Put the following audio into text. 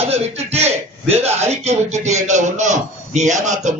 அதை விட்டுட்டு வெறும் அறிக்கை விட்டுட்டு எங்களை ஒன்னும் நீ ஏமாத்த.